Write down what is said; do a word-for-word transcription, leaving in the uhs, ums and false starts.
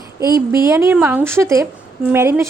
এই বিরিয়ানির মাংসতে ম্যারিনেশন।